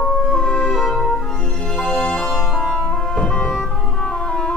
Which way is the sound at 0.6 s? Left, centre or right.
Centre.